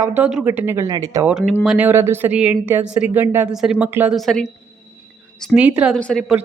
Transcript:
ಯಾವುದಾದ್ರೂ ಘಟನೆಗಳು ನಡೀತಾವೆ. ಅವ್ರು ನಿಮ್ಮ ಮನೆಯವರಾದರೂ ಸರಿ, ಹೆಂಡ್ತಿ ಆದರೂ ಸರಿ, ಗಂಡಾದರೂ ಸರಿ, ಮಕ್ಕಳಾದರೂ ಸರಿ, ಸ್ನೇಹಿತರಾದರೂ ಸರಿ.